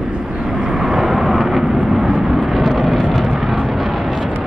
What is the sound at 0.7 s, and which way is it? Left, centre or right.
Vehicle, centre.